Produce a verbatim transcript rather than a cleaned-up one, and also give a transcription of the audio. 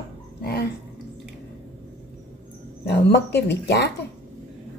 À. Rồi mất cái vị chát.